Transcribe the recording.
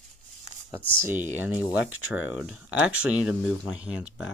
Let's see, an Electrode. I actually need to move my hands back.